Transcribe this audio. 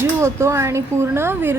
होतो आणि पूर्ण.